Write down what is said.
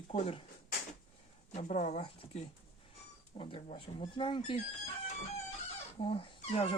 Колір набрала такий, от як бачимо, мутненький. О, я вже